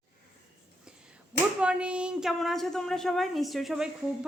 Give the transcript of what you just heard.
Good morning, কেমন আছো তোমরা সবাই? নিশ্চয়ই সবাই খুব।